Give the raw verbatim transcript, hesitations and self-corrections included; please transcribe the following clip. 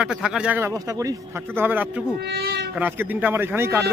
একটা থাকার জায়গা ব্যবস্থা করি, থাকতে তো হবে রাতটুকু, কারণ আজকের দিনটা আমার এখানেই কাটবে।